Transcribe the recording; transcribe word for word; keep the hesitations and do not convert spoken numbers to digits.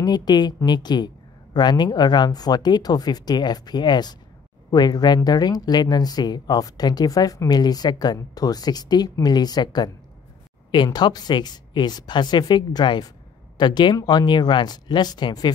Unity Nikki, running around forty to fifty F P S, with rendering latency of twenty-five milliseconds to sixty milliseconds. In top six is Pacific Drive. The game only runs less than fifty.